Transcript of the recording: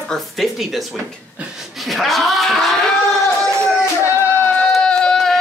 Or 50 this week.